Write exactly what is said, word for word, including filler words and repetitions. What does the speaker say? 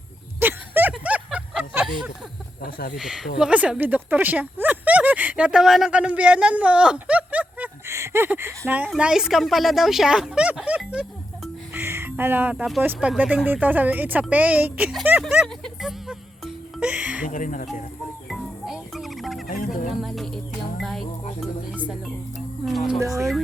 Baka sabi, dok- baka sabi doktor. Baka sabi doktor siya. Natawa ng kanumbiyanan mo. Na, na-scam pala daw siya. Ano, tapos pagdating dito, sabi, it's a fake. Diyan ka rin nakatira. Ayun po yung bahay ko doon na maliit yung bahay ko doon sa looban. Mm, doon.